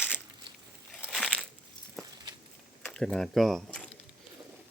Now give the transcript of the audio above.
ขนาดก็